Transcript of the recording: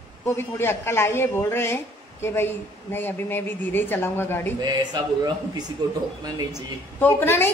को भी थोड़ी अक्कल आई है, बोल रहे हैं कि भाई नहीं, अभी मैं भी धीरे ही चलाऊंगा गाड़ी। मैं ऐसा बोल रहा हूँ, किसी को टोकना नहीं चाहिए। टोकना नहीं।